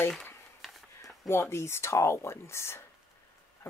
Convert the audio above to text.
I want these tall ones. I